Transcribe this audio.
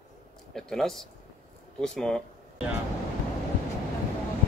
Eto nas, tu smo.